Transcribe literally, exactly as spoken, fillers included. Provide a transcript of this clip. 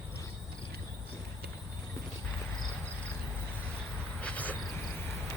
(no speech)